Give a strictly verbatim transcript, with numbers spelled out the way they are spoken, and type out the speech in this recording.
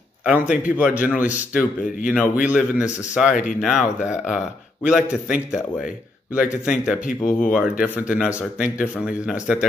I don't think people are generally stupid. You know, we live in this society now that uh, we like to think that way. We like to think that people who are different than us or think differently than us, that they're